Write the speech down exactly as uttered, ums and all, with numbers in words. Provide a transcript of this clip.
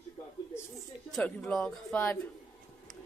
Turkey vlog five.